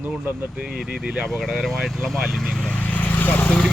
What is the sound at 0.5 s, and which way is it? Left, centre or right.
Speech, centre.